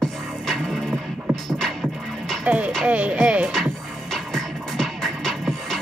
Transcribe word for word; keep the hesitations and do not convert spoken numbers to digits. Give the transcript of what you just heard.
A, A, A.